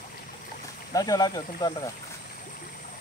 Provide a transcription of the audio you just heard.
Lao cho, lao cho, tum tan taka.